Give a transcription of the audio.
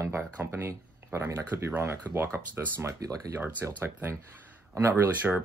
By a company, but I mean, I could be wrong. I could walk up to this. It might be like a yard sale type thing. I'm not really sure.